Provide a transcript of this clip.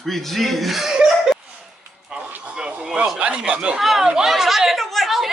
We G's. Bro, I need my milk.